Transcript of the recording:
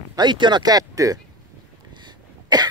Na itt jön a kettő.